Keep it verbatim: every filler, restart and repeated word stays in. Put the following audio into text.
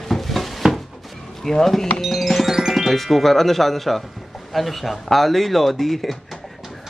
We have here. Rice cooker. Ano siya? Ano siya? Ano siya? Aloy Lodi.